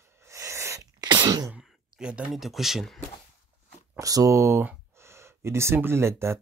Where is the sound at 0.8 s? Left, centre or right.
Right.